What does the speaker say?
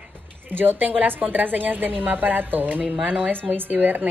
Yo tengo las contraseñas de mi mamá para todo. Mi mamá no es muy cibernética.